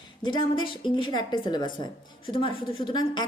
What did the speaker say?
যেটা আমাদের ইংলিশের একটাই সিলেবাস হয়। সুতরাং।